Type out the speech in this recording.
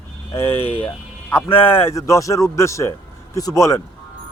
এই আপনি এই যে দশের উদ্দেশ্যে কিছু বলেন।